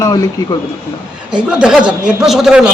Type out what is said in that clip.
না হলে কি করবেন আপনারা? এইগুলো দেখা যাবে, অ্যাডভান্স হতে পারলাম।